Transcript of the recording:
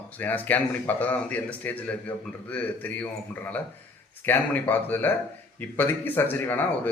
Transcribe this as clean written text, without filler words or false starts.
So ஏன்னா scan பண்ணி பார்த்தா தான் வந்து எந்த ஸ்டேஜில் இருக்குது அப்படின்றது தெரியும். அப்படின்றனால ஸ்கேன் பண்ணி பார்த்ததுல இப்போதைக்கு சர்ஜரி வேணால், ஒரு